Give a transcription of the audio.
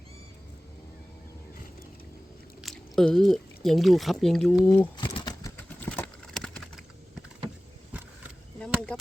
เออ ยังอยู่ครับยังอยู่ แล้วมันก็